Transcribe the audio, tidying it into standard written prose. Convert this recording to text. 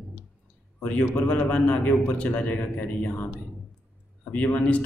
और ये ऊपर वाला 1 आगे ऊपर चला जाएगा कैरी यहाँ पे। अब ये 1 इस।